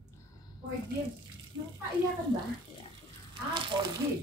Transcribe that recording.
Forgives. Yung paiyakan ba? Ah, forgive.